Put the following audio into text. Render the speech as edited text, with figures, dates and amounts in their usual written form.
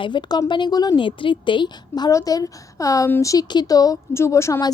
Private কোম্পানিগুলোর নেতৃত্বেই ভারতের শিক্ষিত যুব সমাজ।